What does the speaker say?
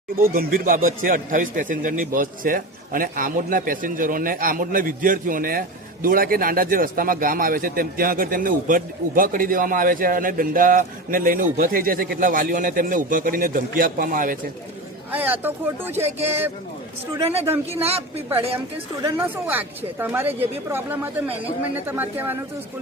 એ બહુ ગંભીર બાબત છે. 28 પેસેન્જરની બસ છે અને આમોદના પેસેન્જરોને, આમોદના વિદ્યાર્થીઓને દોડા કે દાંડા જે રસ્તામાં ગામ આવે છે તેમ ત્યાં આગળ તેમને ઊભા ઊભા કરી દેવામાં આવે છે અને દંડાને લઈને ઊભા થઈ જાય છે. કેટલા વાલીઓને તેમને ઊભા કરીને ધમકી આપવામાં આવે છે. આ તો ખોટું છે કે સ્ટુડન્ટને ધમકી ના આપવી પડે, એમ કે સ્ટુડન્ટનો શું વાંક છે? તમારે જે બી પ્રોબ્લેમ હોય તો મેનેજમેન્ટને તમારે કહેવાનું હતું, સ્કૂલ.